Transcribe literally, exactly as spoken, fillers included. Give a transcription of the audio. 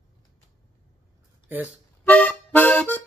Es.